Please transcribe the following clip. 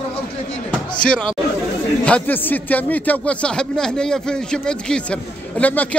سير هذا 600 هو صاحبنا هنايا في جمعة كيسر لما.